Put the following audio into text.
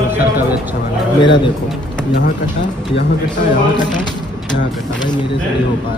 Sir का भी अच्छा बना। मेरा देखो, यहाँ कटा, यहाँ कटा, यहाँ कटा, यहाँ कटा, भाई मेरे से नहीं हो पा रहा।